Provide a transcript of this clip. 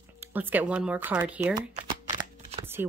Let's get one more card here. See